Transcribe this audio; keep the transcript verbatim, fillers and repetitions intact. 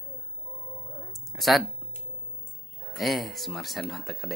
Asad. Eh, si Marsad mah teu.